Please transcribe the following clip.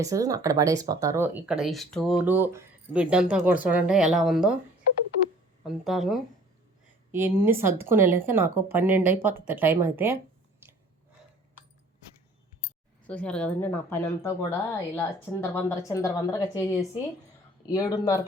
అక్కడ పడేసిపోతారు. ఇక్కడ ఈ స్టూలు బిడ్డంతా కూడా చూడండి ఎలా ఉందో అంతాను. ఇవన్నీ సర్దుకునే లేక నాకు 12 అయిపోతుంది టైం అయితే. చూశారు కదండి, నా పని అంతా కూడా ఇలా చిందరవందర చిందరవందరగా చేసేసి 7:30.